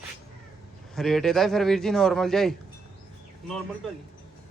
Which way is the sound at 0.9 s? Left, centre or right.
Centre.